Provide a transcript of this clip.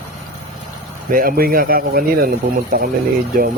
May amoy nga kako kanina nung pumunta kami ni Joma.